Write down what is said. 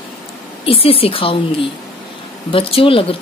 इसे सिखाऊंगी। बच्चों।